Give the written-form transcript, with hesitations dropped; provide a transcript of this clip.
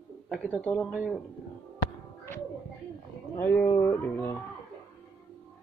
Ayo kita tolong, ayo. Ayo, dia bilang.